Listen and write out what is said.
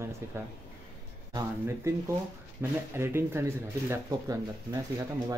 मैंने सिखाया। हाँ, नितिन को मैंने एडिटिंग करनी सिखाई थी लैपटॉप के अंदर, मैं सीखा था मोबाइल।